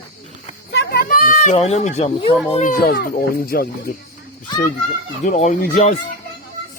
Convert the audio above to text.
Bir şey oynamayacağım. Tamam oynayacağız. Dur oynayacağız bir dur. Bir şey diyeceğim. Dur oynayacağız.